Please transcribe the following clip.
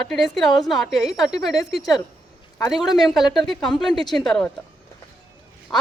30 డేస్కి రావాల్సిన ఆర్టీఐ 35 డేస్కి ఇచ్చారు. అది కూడా మేము కలెక్టర్కి కంప్లైంట్ ఇచ్చిన తర్వాత.